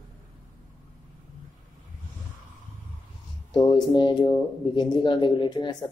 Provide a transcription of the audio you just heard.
तो इसमें जो विकेंद्रीकरण रेगुलेटर है सब।